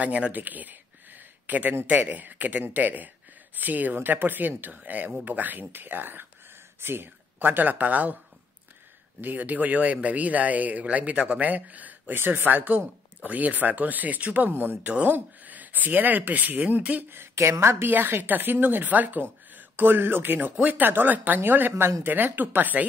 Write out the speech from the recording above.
España no te quiere. Que te enteres, que te enteres. Sí, un 3%, muy poca gente. Ah, sí. ¿Cuánto le has pagado? Digo yo, en bebida, la invito a comer. Eso el Falcon. Oye, el Falcon se chupa un montón. Si era el presidente que más viajes está haciendo en el Falcon. Con lo que nos cuesta a todos los españoles mantener tus paseítos.